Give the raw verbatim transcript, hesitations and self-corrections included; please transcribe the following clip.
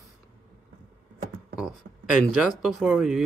Off. And just before we